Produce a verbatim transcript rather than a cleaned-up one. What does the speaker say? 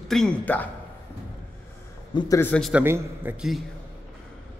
trinta. Muito interessante também aqui.